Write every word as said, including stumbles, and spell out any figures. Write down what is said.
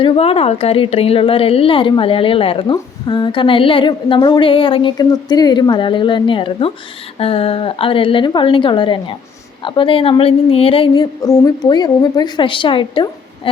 ഒരുപാട് ആൾക്കാർ ഈ ട്രെയിനിലുള്ളവരെല്ലാവരും മലയാളികളായിരുന്നു. കാരണം എല്ലാവരും നമ്മുടെ കൂടെ ഇറങ്ങിയേക്കുന്ന ഒത്തിരി പേര് മലയാളികൾ തന്നെയായിരുന്നു. അവരെല്ലാവരും പളനിക്കുള്ളവർ തന്നെയാണ്. അപ്പോൾ അതേ നമ്മളിനി നേരെ ഇനി റൂമിൽ പോയി റൂമിൽ പോയി ഫ്രഷായിട്ട്.